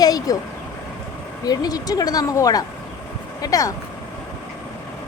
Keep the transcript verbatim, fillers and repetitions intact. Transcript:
ആയിക്കോ. വീടിന് ചുറ്റും കിടന്ന് നമുക്ക് ഓടാം കേട്ടോ.